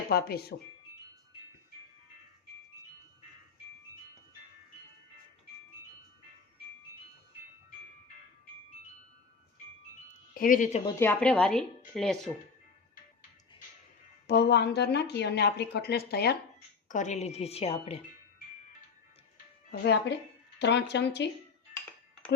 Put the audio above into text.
આપીશું. એવી રીતે બધી આપણે વારી લેશું. પૌવા અંદર નાખી અને આપણી કટલેસ તૈયાર કરી લીધી છે આપણે. હવે આપણે 3 ચમચી.